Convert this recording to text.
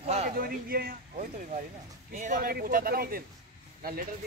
आके ज्वाइनिंग दिया यहाँ? वही तो बीमारी ना। नहीं ना, मैंने पूछा था ना उस दिन ना, लेटर।